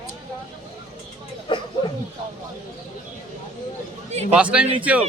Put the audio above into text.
First time নিচেও।